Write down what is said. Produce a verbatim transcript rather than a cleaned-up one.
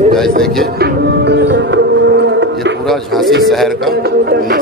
Guys देखिए, ये पूरा झांसी शहर का।